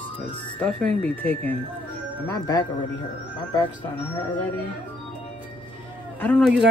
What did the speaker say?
Because stuffing be taking, and my back already hurt. My back's starting to hurt already. I don't know, you guys.